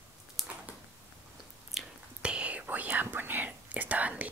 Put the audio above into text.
Te voy a poner esta bandita.